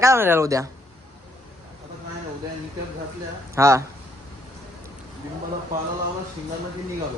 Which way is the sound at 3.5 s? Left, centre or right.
Centre.